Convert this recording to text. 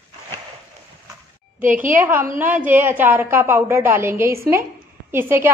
देखिए हम ना ये अचार का पाउडर डालेंगे इसमें। इससे क्या